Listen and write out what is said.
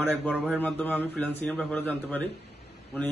আমার এক বড় ভাইয়ের মাধ্যমে আমি ফ্রিল্যান্সিং এর ব্যাপারে জানতে পারি। উনি